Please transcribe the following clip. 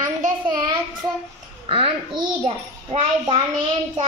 And snacks on Eid. Write the names.